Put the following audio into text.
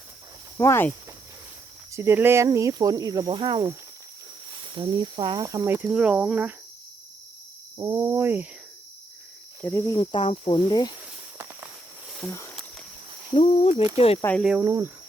ว้าย สิได้แล่นหนีฝนอีกแล้วบ่เฮา ตอนนี้ฟ้าทำไมถึงร้องนะ โอ้ย จะได้วิ่งตามฝนเด้ เอา นู่นแม่เจ้ยไปเร็วนู่น